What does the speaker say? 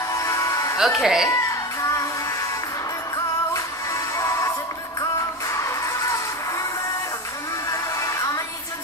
Okay.